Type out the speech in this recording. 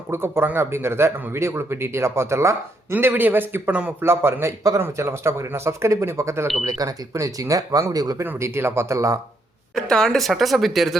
கொடுக்க போகிறாங்க அப்படிங்கிறத நம்ம வீடியோக்குள்ள போய் டீட்டெயிலாக பார்த்துடலாம். இந்த வீடியோவை ஸ்கிப் பண்ணாமல் ஃபுல்லாக பாருங்க. இப்போ தான் நம்ம சேனல் ஃபஸ்ட்டாக பார்க்குறீங்கன்னா சப்ஸ்கிரைப் பண்ணி பக்கத்தில் இருக்க பெல் ஐக்கானை கிளிக் பண்ணி வச்சுங்க. வாங்க, வீடியோக்குள்ள போய் நம்ம டீட்டெயிலாக பார்த்துடலாம். அடுத்த ஆண்டு சட்டசபை தேர்தல்.